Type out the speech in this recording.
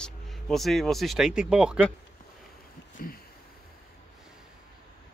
Was ich ständig mache. Gell?